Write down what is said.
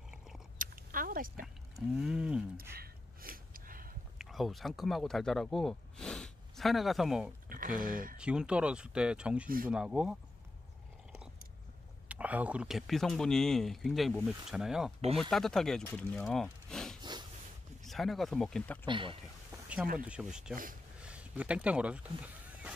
아우, 맛있다. 아우, 상큼하고 달달하고 산에 가서 뭐 이렇게 기운 떨어졌을 때 정신도 나고, 아, 그리고 계피 성분이 굉장히 몸에 좋잖아요. 몸을 따뜻하게 해주거든요. 산에 가서 먹긴 딱 좋은 것 같아요. 쿠키 한번 드셔보시죠. 이거 땡땡 얼었을 텐데.